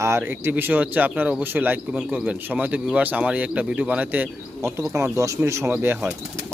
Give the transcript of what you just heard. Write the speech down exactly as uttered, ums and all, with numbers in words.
আর একটি বিষয় হচ্ছে, আপনারা অবশ্যই লাইক কমেন্ট করবেন। সময় তো ভিউয়ার্স, আমার এই একটা ভিডিও বানাতে অন্ততপক্ষে আমার দশ মিনিট সময় ব্যয় হয়।